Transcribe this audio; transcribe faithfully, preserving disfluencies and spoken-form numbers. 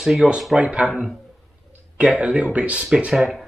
See your spray pattern get a little bit spitty.